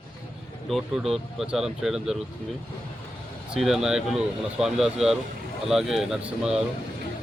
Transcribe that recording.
Door to door ప్రచారం చేయడం జరుగుతుంది. సీనియర్ నాయకులు మన స్వామిదాస్ గారు, అలాగే నరసింహ గారు.